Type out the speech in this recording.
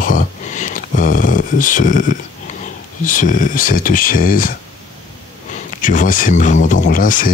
cette chaise. Tu vois ces mouvements. Donc là, c'est